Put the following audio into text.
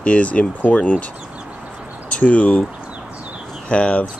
is important to have